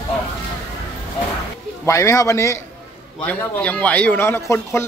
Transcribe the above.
ไหวไหมครับวันนี้ ยังไหวอยู่เนาะแล้วคน